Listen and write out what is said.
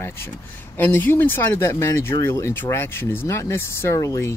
And the human side of that managerial interaction is not necessarily